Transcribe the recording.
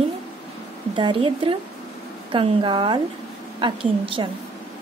दरिद्र, कंगाल, अकिंचन।